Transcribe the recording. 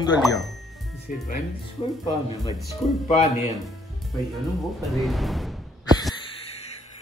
Ali, ó. Você vai me desculpar mesmo, mas desculpar mesmo. Mas eu não vou fazer isso.